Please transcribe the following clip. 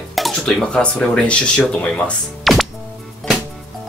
ちょっと今からそれを練習しようと思います。